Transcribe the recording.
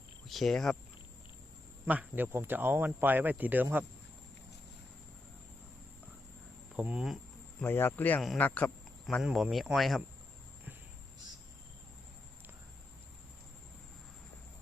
โอเคครับ มา เดี๋ยวผมจะเอามันปล่อยไว้ตี้เดิมครับ ผมบ่อยากเลี้ยงนักครับ มันบ่มีอ้อยครับ